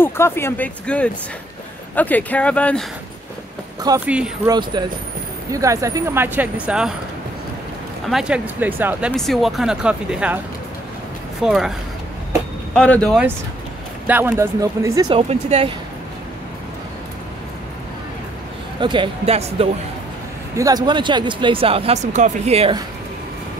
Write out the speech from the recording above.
Ooh, coffee and baked goods. Okay, Caravan Coffee Roasters. You guys, I think I might check this out. I might check this place out. Let me see what kind of coffee they have. For auto doors. That one doesn't open. Is this open today? Okay, that's the door. You guys, we're gonna check this place out. Have some coffee here.